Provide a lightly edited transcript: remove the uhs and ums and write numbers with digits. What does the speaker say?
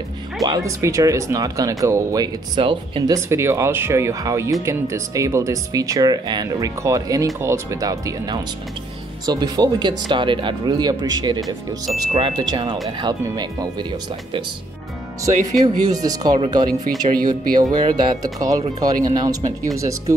While this feature is not gonna go away itself, in this video I'll show you how you can disable this feature and record any calls without the announcement. So before we get started, I'd really appreciate it if you subscribe the channel and help me make more videos like this. So if you've used this call recording feature, you'd be aware that the call recording announcement uses